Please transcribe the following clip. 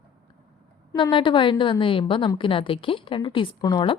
നന്നായിട്ട് വഴണ്ട് വന്നു കഴിയുമ്പോൾ നമുക്കിതിനകത്തേക്ക് 2 ടീസ്പൂണോളം